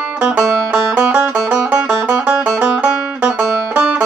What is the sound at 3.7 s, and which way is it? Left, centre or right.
Banjo, centre.